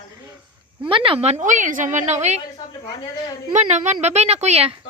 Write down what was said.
Man naman, uy, sa man na, uy. Man naman, babay na, kuya.